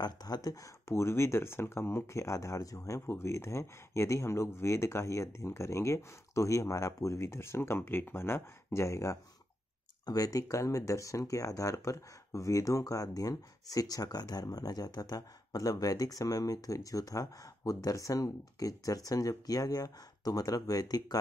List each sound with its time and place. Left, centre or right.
0.0 s speech: left
0.8 s speech: left
3.1 s speech: left
8.7 s speech: left
10.0 s speech: left